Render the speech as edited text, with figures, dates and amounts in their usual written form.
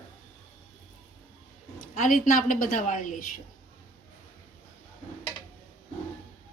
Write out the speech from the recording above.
આ રીતના આપણે બધા વાળ લઈશું.